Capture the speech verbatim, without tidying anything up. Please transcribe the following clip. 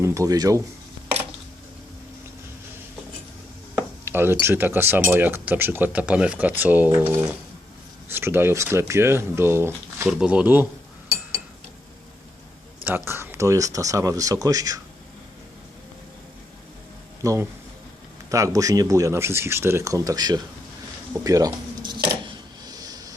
Bym powiedział. Ale czy taka sama jak na przykład ta panewka, co sprzedają w sklepie do korbowodu? Tak, to jest ta sama wysokość. No, tak, bo się nie buja, na wszystkich czterech kątach się opiera.